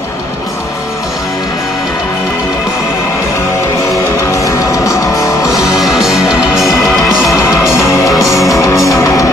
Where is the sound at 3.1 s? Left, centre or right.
Left.